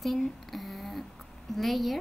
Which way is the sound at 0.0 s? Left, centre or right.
Centre.